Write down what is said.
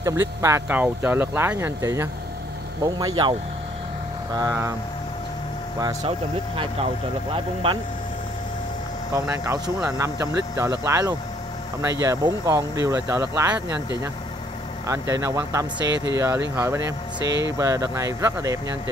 Trăm lít ba cầu trợ lực lái nha anh chị nha. 4 máy dầu và 600 lít hai cầu trợ lực lái 4 bánh. Con đang cẩu xuống là 500 lít trợ lực lái luôn. Hôm nay về 4 con đều là trợ lực lái hết nha anh chị nha. Anh chị nào quan tâm xe thì liên hệ bên em. Xe về đợt này rất là đẹp nha anh chị.